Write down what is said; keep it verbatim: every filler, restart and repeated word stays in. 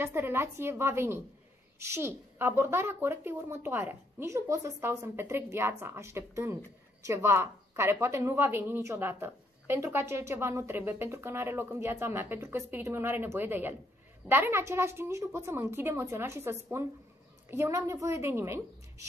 Această relație va veni. Și abordarea corectă e următoarea. Nici nu pot să stau să-mi petrec viața așteptând ceva care poate nu va veni niciodată, pentru că acel ceva nu trebuie, pentru că nu are loc în viața mea, pentru că spiritul meu nu are nevoie de el. Dar în același timp nici nu pot să mă închid emoțional și să spun eu n-am nevoie de nimeni.